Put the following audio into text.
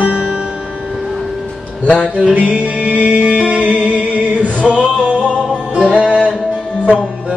Like a leaf falling from the